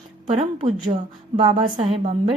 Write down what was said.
परमपूज्य Babasaheb Ambedkar.